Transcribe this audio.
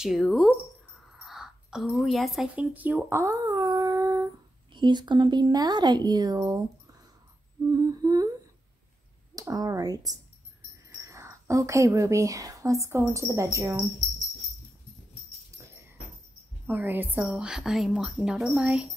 Shoe? Oh, yes, I think you are. He's gonna be mad at you. Mm-hmm. All right. Okay, Ruby, let's go into the bedroom. All right, so I'm walking out of my